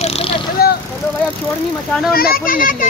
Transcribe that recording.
चलो चलो भाई, अब शोर नहीं मचाना, वरना फुल निकले।